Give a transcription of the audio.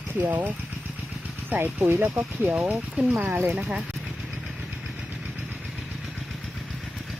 เขียว ใส่ปุ๋ยแล้วก็เขียวขึ้นมาเลยนะคะ